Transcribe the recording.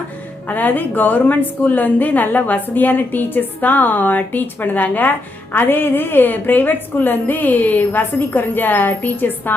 அதாவது கவர்மெண்ட் ஸ்கூலில் வந்து நல்ல வசதியான டீச்சர்ஸ் தான் டீச் பண்ணுதாங்க. அதே இது ப்ரைவேட் ஸ்கூலில் வந்து வசதி குறைஞ்ச டீச்சர்ஸ் தான்.